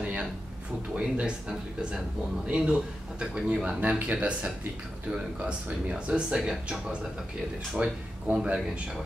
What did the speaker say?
Ilyen futóindex, nem tudjuk, az n honnan indul, hát akkor nyilván nem kérdezhetik tőlünk azt, hogy mi az összege, csak az lett a kérdés, hogy konvergens-e vagy.